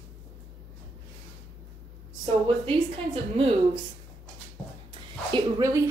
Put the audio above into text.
So with these kinds of moves, it really